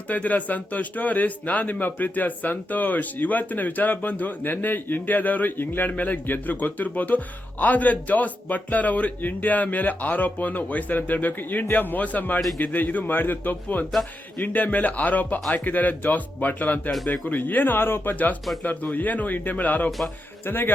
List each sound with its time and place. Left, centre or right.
0.1 s speech: left